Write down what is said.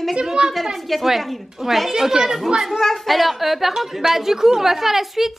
Les mecs de l'hôpital psychiatrique arrivent. Ouais, ok. Donc, ce qu'on va faire. Alors, par contre, bah du coup, on va faire la suite.